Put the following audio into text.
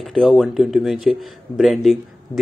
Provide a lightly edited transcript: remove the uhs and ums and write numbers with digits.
Activa 125चे branding.